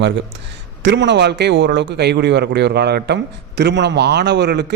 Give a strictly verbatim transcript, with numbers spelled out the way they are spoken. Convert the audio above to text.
இருக்குது. திருமண வாழ்க்கை ஓரளவுக்கு கைகூடி வரக்கூடிய ஒரு காலகட்டம். திருமணம் ஆனவர்களுக்கு.